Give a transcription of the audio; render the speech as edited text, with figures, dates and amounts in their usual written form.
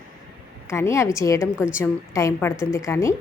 కానీ అవి చేయడం కొంచెం టైం పడుతుంది కానీ.